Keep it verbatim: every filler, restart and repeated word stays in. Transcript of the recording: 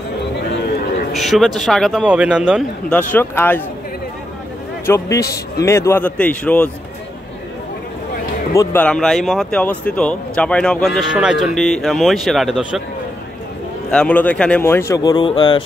শুভেচ্ছা, স্বাগতম, অভিনন্দন দর্শক। আজ চব্বিশ মে দু হাজার তেইশ রোজ বুধবার আমরা এই মুহূর্তে অবস্থিত চাঁপাইনবাবগঞ্জের সোনাইচন্ডী মহিষের হাটে। দর্শক, মূলত এখানে মহিষ ও গরু।